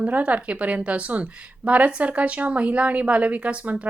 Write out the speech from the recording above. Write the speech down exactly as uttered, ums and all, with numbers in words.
पंधरा तारखेपर्यंत असून भारत सरकारच्या महिला आणि बालविकास मंत्रालय.